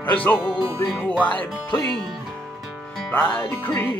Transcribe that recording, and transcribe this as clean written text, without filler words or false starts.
Has all been wiped clean by decree.